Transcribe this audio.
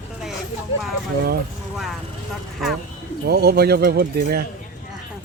แรงลงมา อ๋อ เมื่อวานตอนค่ โอ้อพยพไปพุ่นติแม่